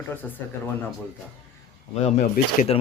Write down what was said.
Subscribe કરવા ના ભૂલતા. હવે અમે અભી જ ખેતરમાં.